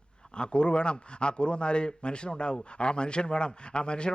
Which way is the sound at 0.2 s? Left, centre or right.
Left.